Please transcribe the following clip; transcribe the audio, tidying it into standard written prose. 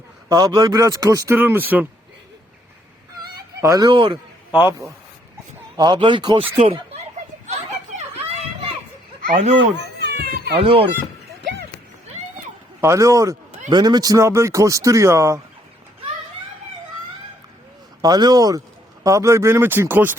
Ablayı biraz koşturur musun? Ali Uğur. Ablayı koştur. Ali Uğur. Ali Uğur. Ali Uğur. Benim için ablayı koştur ya. Ali Uğur. Ablayı benim için koştur.